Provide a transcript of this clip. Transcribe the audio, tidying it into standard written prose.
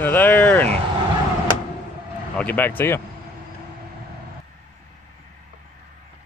There, and I'll get back to you.